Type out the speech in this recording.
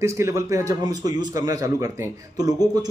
के लेवल पे जब हम इसको यूज करना चालू करते हैं तो लोगों को।